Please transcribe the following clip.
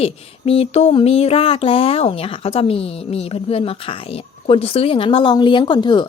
มีตุ้มมีรากแล้วอย่างเงี้ยค่ะเขาจะมีเพื่อนๆมาขาย ควรจะซื้ออย่างนั้นมาลองเลี้ยงก่อนเถอะ